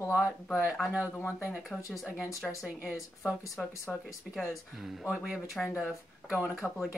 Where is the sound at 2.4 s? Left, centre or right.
Centre.